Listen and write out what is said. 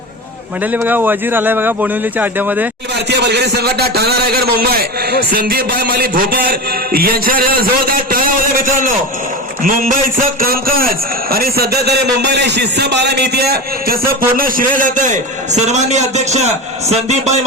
मंडळी बघा, वजीर आलाय बघा बोनिवलीच्या अड्ड्यामध्ये. भारतीय बैलगाडी संघटना, ठाणा, रायगड, मुंबई, संदीप भाई माली भोपर यांच्या जोरदार टाळ्या होत्या मित्रांनो. मुंबईचं कामकाज आणि सध्या तरी मुंबईला शिस्त पाहायला मिळते, त्याचं पूर्ण श्रेय जात आहे सन्माननीय अध्यक्ष संदीपभाई.